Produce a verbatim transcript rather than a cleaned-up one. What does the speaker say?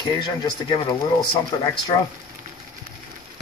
Occasion, just to give it a little something extra.